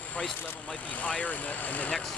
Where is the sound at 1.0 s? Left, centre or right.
Left.